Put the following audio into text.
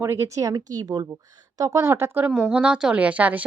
পড়ে গেছি, আমি কি বলবো? তখন হঠাৎ করে মোহনা চলে আসে আর এসে।